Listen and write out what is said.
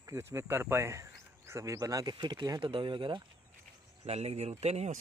कि उसमें कर पाएँ। सभी बना के फिट किए हैं तो दवाई वगैरह डालने की ज़रूरत ही नहीं है।